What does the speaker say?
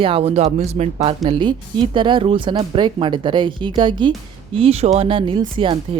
ಆ ಒಂದು ಅಮ್ಯೂಸ್ಮೆಂಟ್ ಪಾರ್ಕ್ನಲ್ಲಿ ಈ ತರ ರೂಲ್ಸ್ ಅನ್ನ ಬ್ರೇಕ್ ಮಾಡಿದ್ದಾರೆ, ಹೀಗಾಗಿ ಈ ಶೋ ಅನ್ನ ನಿಲ್ಲಿಸಿ ಅಂತ.